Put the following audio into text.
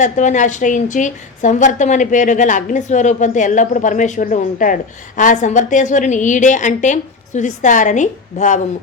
తత్వాన్ని ఆశ్రయించి సంవర్తం అని పేరు గల అగ్ని స్వరూపంతో ఎల్లప్పుడూ పరమేశ్వరుడు ఉంటాడు. ఆ సంవర్తేశ్వరుని ఈడే అంటే స్తుతిస్తారని భావము.